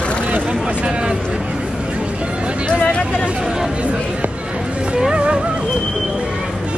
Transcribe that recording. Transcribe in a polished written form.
Bueno, ahora te lo enseño.